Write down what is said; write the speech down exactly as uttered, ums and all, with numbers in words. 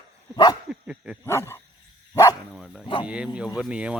అనమాట. ఇది ఏం ఎవరిని ఏం.